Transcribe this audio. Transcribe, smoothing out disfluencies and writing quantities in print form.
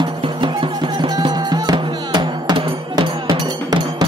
(no speech)